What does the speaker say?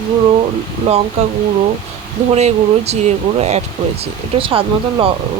গুঁড়ো, লঙ্কা গুঁড়ো, ধনে গুঁড়ো, জিরে গুঁড়ো অ্যাড করেছি। একটু স্বাদ মতো।